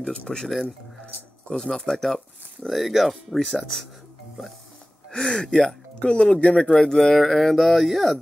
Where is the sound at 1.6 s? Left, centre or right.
Centre.